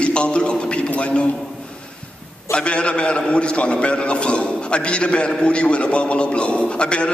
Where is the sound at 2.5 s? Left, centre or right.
Left.